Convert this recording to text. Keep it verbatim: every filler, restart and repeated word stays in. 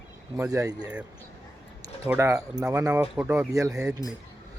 મજા આવી જાય એમ. થોડા નવા નવા ફોટો અભિયાલ હે જ નહીં.